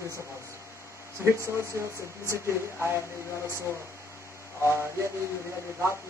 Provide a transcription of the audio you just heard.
So it shows your simplicity and you are also really, really love.